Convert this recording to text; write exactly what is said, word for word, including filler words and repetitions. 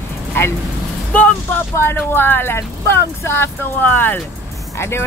And bump up on the wall and bounce off the wall. And they were